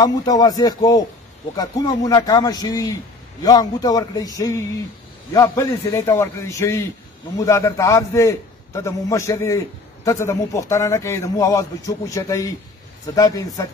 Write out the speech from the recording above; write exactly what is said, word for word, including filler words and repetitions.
مو ته واضح کو او که کومه مو ناکامه شوي یا انګو ته ورکړی شوي یا بلې ضلعې ته ورکړی شوي، نو مو دا درته عرض دی، ته د مو مشر یې، ته څه د مو پوښتنه نه کوې، د مو اواز به څوک اوچتوي؟ څه دا بې انصافي.